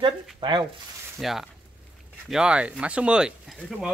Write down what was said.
9 tèo. Dạ. Rồi, mã số 10. Số 10.